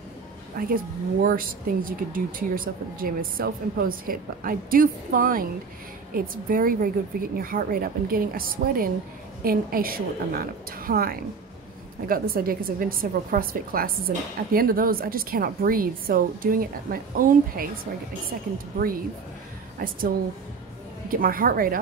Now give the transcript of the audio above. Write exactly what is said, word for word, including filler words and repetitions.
I guess, worst things you could do to yourself at the gym is self-imposed HIIT, but I do find it's very, very good for getting your heart rate up and getting a sweat in in a short amount of time. I got this idea 'cause I've been to several CrossFit classes, and at the end of those, I just cannot breathe. So doing it at my own pace, where I get a second to breathe, I still get my heart rate up.